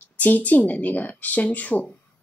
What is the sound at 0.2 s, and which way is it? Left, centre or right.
A woman's voice, left.